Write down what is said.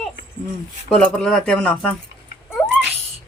कोल्हापूरला जाते म्हणा सांग.